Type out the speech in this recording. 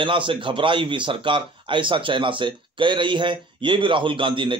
से घबराई हुई सरकार ऐसा चाइना से कह रही है, ये भी राहुल गांधी ने।